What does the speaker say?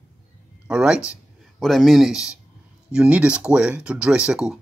All right? What I mean is, you need a square to draw a circle.